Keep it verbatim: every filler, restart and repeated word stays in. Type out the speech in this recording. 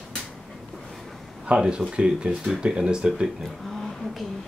Heart is okay, you can still take anesthetic. Yeah. Oh, okay.